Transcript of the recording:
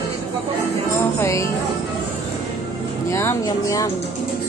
Okay. Yum, yum, yum.